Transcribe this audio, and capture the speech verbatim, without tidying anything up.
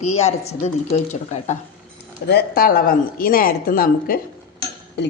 ഈ അരച്ചത് ഇതിലേക്ക് ഒഴിച്ചു കൊടുക്കാം കേട്ടോ. ഇത് തള വന്ന് ഈ നേരത്ത് നമുക്ക്.